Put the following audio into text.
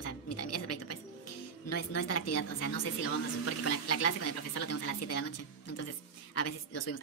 O sea, ese proyecto pues, no está la actividad, o sea, no sé si lo vamos a subir, porque con la clase con el profesor lo tenemos a las 7 de la noche. Entonces, a veces lo subimos.